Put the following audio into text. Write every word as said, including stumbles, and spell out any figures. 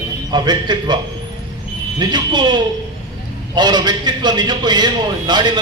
ಆ ವ್ಯಕ್ತಿತ್ವ ನಿಜಕ್ಕೂ, ಅವರ ವ್ಯಕ್ತಿತ್ವ ನಿಜಕ್ಕೂ ಏನು ನಾಡಿನಲ್ಲಿ.